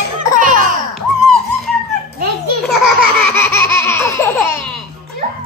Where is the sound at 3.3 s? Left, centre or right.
Centre.